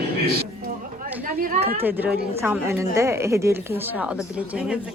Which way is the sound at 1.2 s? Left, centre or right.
Right.